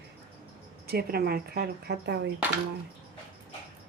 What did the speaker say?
જે પ્રમાણે ખારું ખાતા હોય એ પ્રમાણે.